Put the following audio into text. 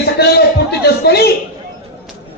సెకండ్లలో పూర్తి చేసుకుని.